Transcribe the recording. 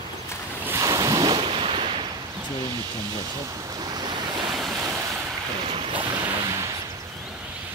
Чого вони там бачать?